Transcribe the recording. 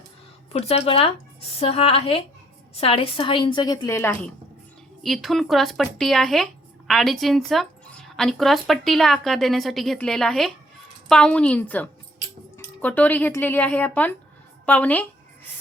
पुढचा गळा 6 आहे, 6.5 इंच घेतलेला आहे. इथून क्रॉसपट्टी आहे 2.5 इंच आणि क्रॉसपट्टीला आकार देण्यासाठी घेतलेला आहे 0.75 इंच. कटोरी घेतलेली आहे आपण 5.75.